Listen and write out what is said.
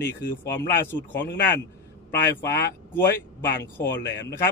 นี่คือฟอร์มล่าสุดของทางด้านปลายฟ้าก๊วยบางคอแหลมนะครับ